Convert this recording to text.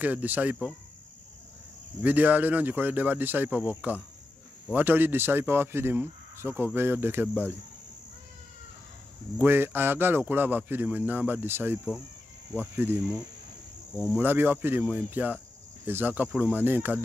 Disciple. Vidiyo ya leero ngikoledde ba disciple bokka. Oba toli disciple wa firimu, sooka oveeyo oddeko ebbali. Gwe ayagala okulaba firimu ennamba, disciple wa firimu, omulabi wa firimu empya ezakafuluma n'enkadde.